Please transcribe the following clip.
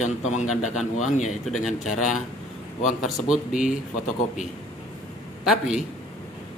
Contoh menggandakan uang yaitu dengan cara uang tersebut difotokopi. Tapi